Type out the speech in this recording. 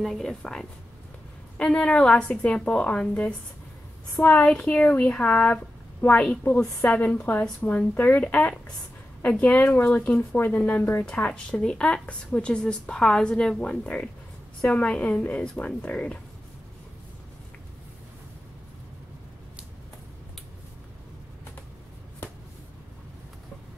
Negative 5. And then our last example on this slide here, we have y equals 7 plus 1/3 x. Again, we're looking for the number attached to the x, which is this positive 1/3. So my m is 1/3.